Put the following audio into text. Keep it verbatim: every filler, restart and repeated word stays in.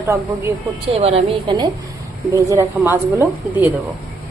টকবগিয়ে ফুটছে। এবার আমি এখানে ভেজে রাখা মাছগুলো দিয়ে দেবো।